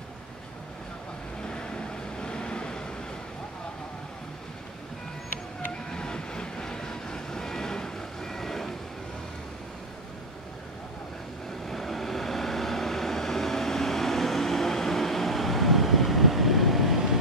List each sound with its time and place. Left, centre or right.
1.5 s vehicle: left
5.9 s train: left
11.6 s vehicle: centre